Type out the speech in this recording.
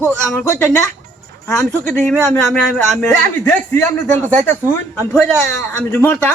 আমার কইতেন না, আমি চোখে দেখি আমি আমি আমি আমি আমি দেখছি আপনি যেন যাইতা শুন। আমি ফইরা আমি যে মরতাম।